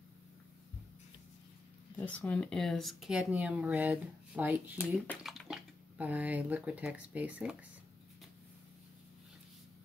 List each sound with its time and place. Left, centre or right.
2.1 s speech: centre